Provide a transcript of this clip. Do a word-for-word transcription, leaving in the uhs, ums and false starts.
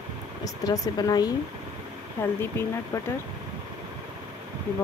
इस तरह से बनाइए healthy peanut butter.